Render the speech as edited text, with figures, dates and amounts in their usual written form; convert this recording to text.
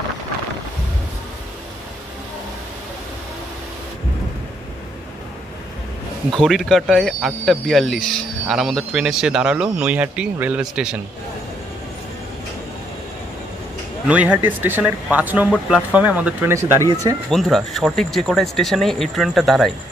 ঘড়ির কাঁটায় 8:42, আর আমাদের ট্রেন এসে দাঁড়ালো নৈহাটি রেলওয়ে স্টেশন। নৈহাটি স্টেশনের 5 নম্বর প্ল্যাটফর্মে আমাদের ট্রেন এসে দাঁড়িয়েছে। বন্ধুরা, সঠিক যে কটা স্টেশনে এই ট্রেনটা দাঁড়ায়।